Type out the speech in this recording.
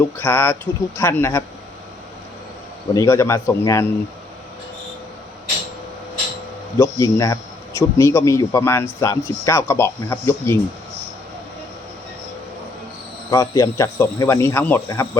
ลูกค้าทุกๆท่านนะครับ วันนี้ก็จะมาส่งงาน ยกยิงนะครับ ชุดนี้ก็มีอยู่ประมาณ 39 กระบอกนะครับ ยกยิง ก็เตรียมจัดส่งให้วันนี้ทั้งหมดนะครับ